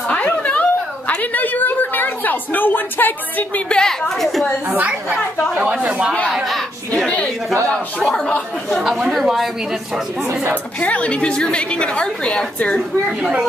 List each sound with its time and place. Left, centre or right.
0.1 s a sound: left
3.6 s a woman's voice: centre
4.1 s speech: centre
4.6 s speech: right
6.3 s a woman's voice: centre
8.6 s speech: centre
10.8 s a woman's voice: left